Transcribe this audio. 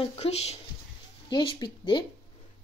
Kış geç bitti.